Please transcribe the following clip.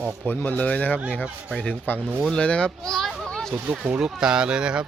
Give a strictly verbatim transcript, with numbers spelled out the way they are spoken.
ออกผลหมดเลยนะครับนี่ครับ ไปถึงฝั่งนู้นเลยนะครับ สุดลูกหูลูกตาเลยนะครับ